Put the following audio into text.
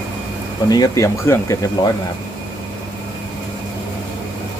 ตอนนี้ก็เตรียมเครื่องเสร็จเรียบร้อยแล้วนะครับ